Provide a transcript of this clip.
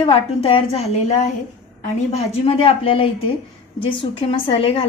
वाटून तयार झालेलं आहे आणि भाजीमध्ये आपल्याला इथे जे सुके मसाले.